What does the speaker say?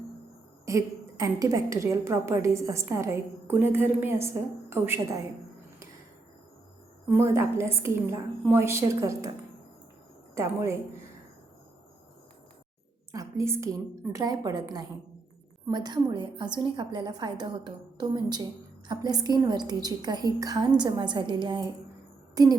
हे antibacterial properties असणारं एक गुणधर्मी असं औषध आहे. मध आपल्या स्किनला मॉइश्चर करतं, त्यामुळे आपली स्किन ड्राय पडत नाही. मधामुळे अजून एक आपल्याला फायदा होतो, तो म्हणजे आपल्या स्किनवरती जी काही घाण जमा झालेली आहे ती.